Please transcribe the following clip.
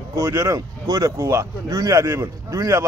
Ko dirin ko da kowa duniya lebur duniya.